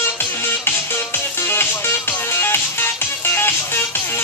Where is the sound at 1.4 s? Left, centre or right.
Left.